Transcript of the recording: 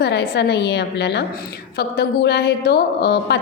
करायचा नाही आहे आपल्याला, फक्त गूळ आहे तो.